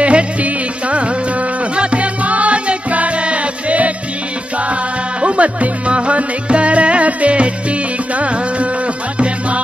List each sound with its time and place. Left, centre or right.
0.0 s music: right
5.2 s music: right